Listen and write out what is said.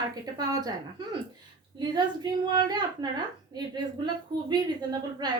মার্কেটে পাওয়া যায় না। লিজাস ড্রিম ওয়ার্ল্ডে আপনারা এই ড্রেসগুলো খুবই রিজনেবল প্রাইস।